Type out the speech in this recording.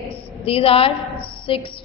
These are 6.